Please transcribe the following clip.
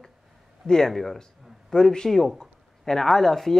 Diyemiyoruz. Böyle bir şey yok. Yani ala fi.